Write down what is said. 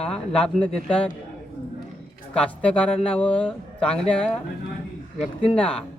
लाभ न देता कास्तकारांना व चांगल्या व्यक्तींना.